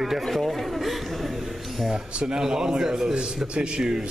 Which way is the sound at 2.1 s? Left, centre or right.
Right.